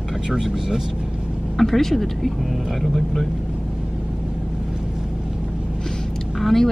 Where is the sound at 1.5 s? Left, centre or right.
Centre.